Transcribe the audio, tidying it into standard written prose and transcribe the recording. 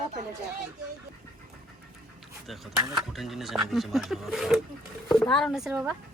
দেখো তোমাদের কঠিন জিনিস এনে দিয়েছে মাছ। দারুণ হয়েছে বাবা।